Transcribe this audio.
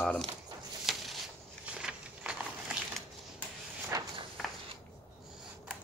Bottom.